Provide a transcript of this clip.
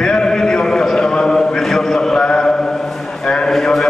Share with your customer, with your supplier and your